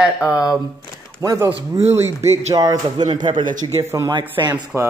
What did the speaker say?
One of those really big jars of lemon pepper that you get from like Sam's Club.